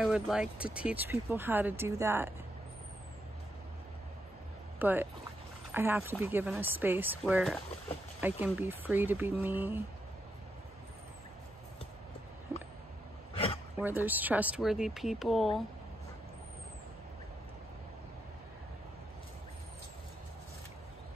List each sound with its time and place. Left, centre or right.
0.0 s speech: centre
4.7 s speech: centre
13.3 s a sound: centre
13.7 s speech: centre